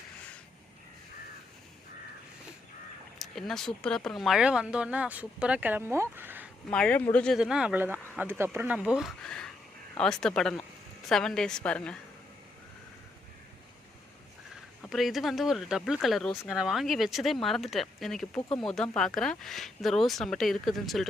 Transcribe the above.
என்ன சூப்பராக பாருங்கள். மழை வந்தோன்னே சூப்பராக கிளம்பும். மழை முடிஞ்சதுன்னா அவ்வளோதான், அதுக்கப்புறம் நம்ம அவஸ்தைப்படணும். 7 டேஸ் பாருங்கள். அப்புறம் இது வந்து ஒரு டபுள் கலர் ரோஸுங்க. நான் வாங்கி வச்சதே மறந்துட்டேன். எனக்கு பூக்கும் போது தான் பார்க்குறேன் இந்த ரோஸ் நம்மகிட்ட இருக்குதுன்னு சொல்லிட்டு.